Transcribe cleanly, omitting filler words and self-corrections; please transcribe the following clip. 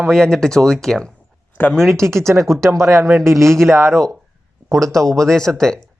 വയ്യാഞ്ഞിട്ട് ചോദിക്കുകയാണ്. കമ്മ്യൂണിറ്റി കിച്ചനെ കുറ്റം പറയാൻ വേണ്ടി ലീഗിൽ ആരോ കൊടുത്ത ഉപദേശത്തെ.